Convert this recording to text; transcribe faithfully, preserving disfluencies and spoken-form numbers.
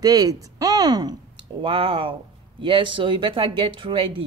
State. Mm, wow. Yes, so you better get ready.